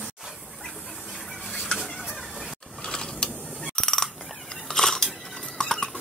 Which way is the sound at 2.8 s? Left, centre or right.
Centre.